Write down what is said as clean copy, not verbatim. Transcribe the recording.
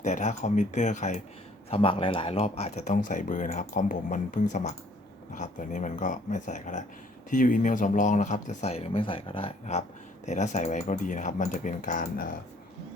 แต่ถ้าคอมพิวเตอร์ใครสมัครหลาย ๆ รอบอาจจะต้องใส่เบอร์นะครับ คอมผมมันเพิ่งสมัครนะครับ ตัวนี้มันก็ไม่ใส่ก็ได้ ที่อยู่อีเมลสำรองนะครับ จะใส่หรือไม่ใส่ก็ได้นะครับ แต่ถ้าใส่ไว้ก็ดีนะครับ มันจะเป็นการ